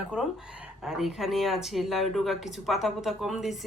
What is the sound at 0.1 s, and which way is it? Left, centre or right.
Speech, centre.